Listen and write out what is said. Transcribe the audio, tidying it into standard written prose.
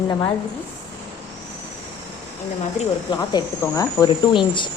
இந்த மாதிரி ஒரு கிளாத் எடுத்துக்கோங்க. ஒரு 2 இன்ச்.